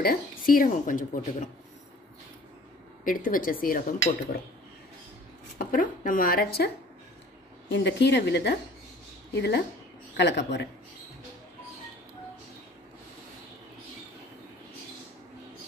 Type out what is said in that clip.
சீரகம் கொஞ்சம் போட்டுக்கிறோம். எடுத்து வச்ச சீரகம் போட்டுக்கிறோம். அப்புறம் நம்ம அரைச்ச இந்த கீரை விழுதை இதில் கலக்க போகிறேன்.